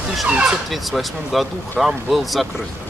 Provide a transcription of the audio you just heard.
В 1938 году храм был закрыт.